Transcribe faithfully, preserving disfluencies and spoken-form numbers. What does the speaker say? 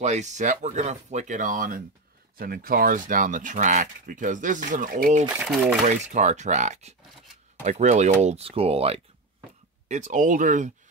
Play set. We're gonna flick it on and sending cars down the track because this is an old school race car track. Like really old school. Like it's older.